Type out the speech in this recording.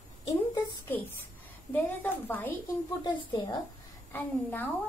In this case, there is a Y input is there, and now